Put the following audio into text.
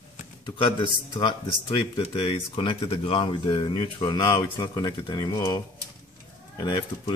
To cut the strip that is connected the ground with the neutral. Now it's not connected anymore, and I have to put